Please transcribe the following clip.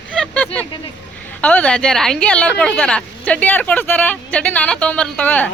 ಹೌದಾ ಜರ? ಹಂಗೆ ಎಲ್ಲಾರು ಕೊಡಿಸ್ತಾರ. ಚಡ್ಡಿ ಯಾರು ಕೊಡಿಸ್ತಾರ? ಚಡ್ಡಿ ನಾನ ತೊಗೊಂಬರ್ಲಿ ತಗೋ.